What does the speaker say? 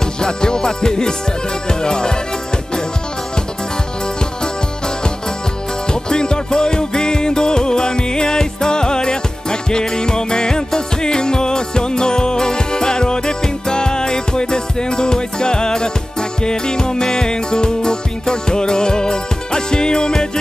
Já tem um baterista. O pintor foi ouvindo a minha história, naquele momento se emocionou, parou de pintar e foi descendo a escada. Naquele momento o pintor chorou. Baixinho me